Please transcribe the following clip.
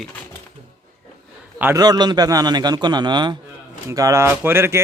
అడ్డు రోడ్లో ఉంది పెద్ద నాన్న, నేను కనుక్కున్నాను. ఇంకా ఆడ కొరియర్కి.